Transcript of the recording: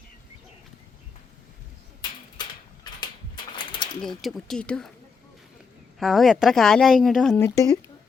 Gate കുറ്റിയിട്ടു. ആ, എത്ര കാലമായി ഇങ്ങോട്ട് വന്നിട്ട്.